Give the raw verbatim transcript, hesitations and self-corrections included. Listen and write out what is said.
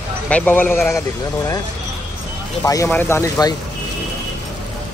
भाई बबल वगैरह का देखना थोड़ा है। ये भाई हमारे दानिश भाई।